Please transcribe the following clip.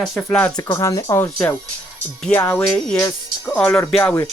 Się fladze, kochany orzeł. Biały jest kolor biały.